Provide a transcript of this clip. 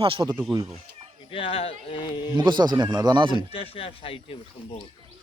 ফাঁস কতটুকু হইব? এটা মুখস্থ আছে নি আপনার, জানা আছে নি? 50 আর 60 সম্ভবত।